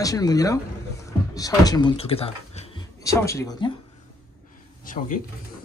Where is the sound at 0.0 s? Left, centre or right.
Centre.